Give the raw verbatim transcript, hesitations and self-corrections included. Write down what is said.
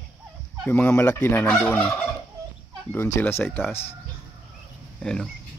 Yung mga malaki na nandoon, oh. Doon sila sa itaas. Ayan, oh.